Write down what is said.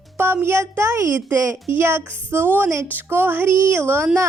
Пам'ятаєте, як сонечко гріло нас?